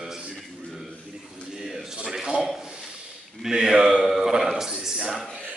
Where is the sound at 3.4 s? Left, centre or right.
Centre.